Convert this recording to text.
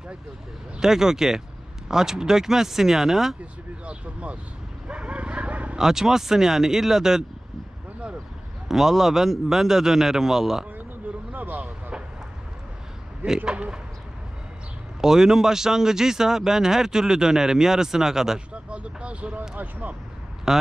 Tek okey. Tek okey. Aç dökmezsin yani ha? İkisi biz atılmaz. Açmazsın yani illa dön. Dönerim. Vallahi ben de dönerim vallahi. Oyunun durumuna bağlı tabii. Geç olur. Oyunun başlangıcıysa ben her türlü dönerim yarısına kadar. Boşta kaldıktan sonra açmam.